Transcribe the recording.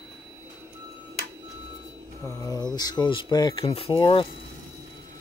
This goes back and forth.